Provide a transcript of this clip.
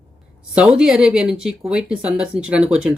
Saudi Arabia నుంచి కువైట్ని సందర్శించడానికి వచ్చిన.